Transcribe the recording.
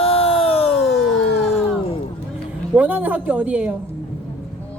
원하는 학교 어디예요?